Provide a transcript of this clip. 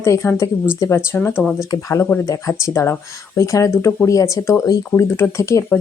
তো এখান থেকে বুঝতে পারছো না, তোমাদেরকে ভালো করে দেখাচ্ছি, দাঁড়াও। ওইখানে দুটো কুড়ি আছে, তো ওই কুড়ি দুটোর থেকে এরপর।